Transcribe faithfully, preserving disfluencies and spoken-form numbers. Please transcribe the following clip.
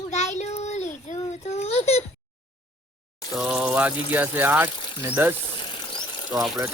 ગાયલું લીધું તું. તો વાગી ગયા છે આઠ ને દસ. તો આપણે.